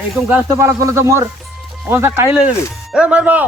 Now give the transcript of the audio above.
এরকম গাছ তো পালা বলে তো মোর অবস্থা কাহিল হয়ে যাবে। এ মারবা।